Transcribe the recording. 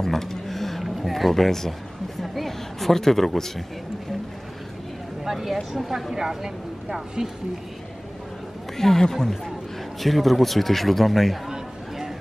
Doamna, cum probează. Foarte drăguț. Ma riesci un po' a tirarla in vita? Păi e bun. Chiar e drăguț, uite și lui doamna ei.